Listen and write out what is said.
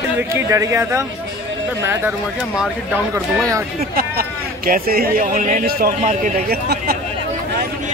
विक्की डर गया था। मैं डरूंगा क्या, मार्केट डाउन कर दूंगा यहाँ की। कैसे, ये online stock market है क्या?